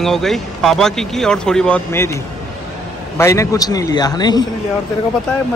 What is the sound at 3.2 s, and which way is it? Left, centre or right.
A man's voice, centre.